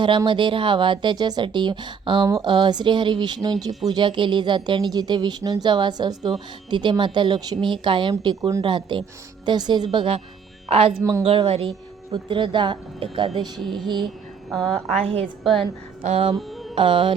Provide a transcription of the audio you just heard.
घरामध्ये राहावा त्याच्यासाठी श्रीहरी विष्णूंची पूजा केली जाते आणि जिथे विष्णूंचा वास असतो तिथे माता लक्ष्मी ही कायम टिकून राहते. तसेच बघा, आज मंगळवारी पुत्रदा एकादशी ही आहेच, पण.